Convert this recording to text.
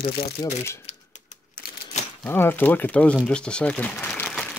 About the others. I'll have to look at those in just a second.